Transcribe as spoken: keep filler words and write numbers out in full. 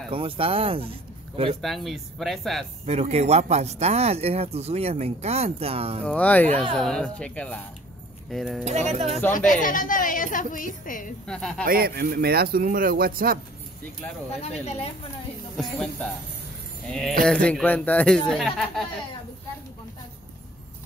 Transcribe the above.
¿Cómo estás? Pero- ¿Cómo están mis fresas? Pero qué guapa estás. Esas tus uñas me encantan. Oiga, Ah, chécala. Mira, mira, mira. ¿A qué Son de... salón de belleza fuiste? Oye, ¿me, me das tu número de WhatsApp? Sí, claro, es Saca mi el teléfono y lo cincuenta. Eh, El cincuenta dice. Voy a buscar su contacto.